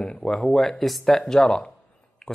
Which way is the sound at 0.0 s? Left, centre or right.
Centre.